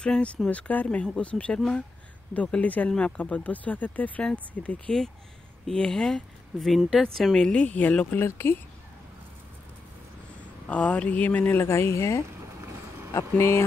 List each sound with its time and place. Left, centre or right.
0.0 s speech: centre
1.0 s speech: centre
7.6 s speech: left
8.2 s speech: left
10.7 s speech: left
11.6 s speech: left
12.4 s a sound: right
13.1 s speech: left